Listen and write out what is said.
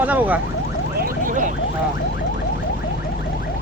যাবো গা। হ্যাঁ।